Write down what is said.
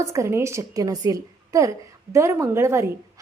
करणे शक्य नसेल तर दर मंगळवारी.